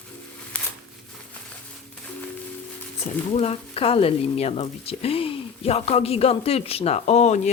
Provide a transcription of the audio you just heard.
Cebula Kaleli mianowicie. Jaka gigantyczna! O nie!